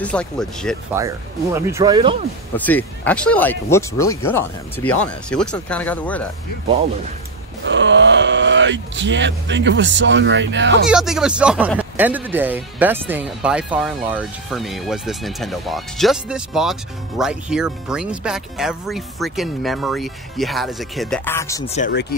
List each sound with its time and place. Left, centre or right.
0.0 s speech: centre
0.9 s speech: centre
2.5 s speech: centre
7.6 s speech: right
10.9 s speech: centre
21.6 s speech: left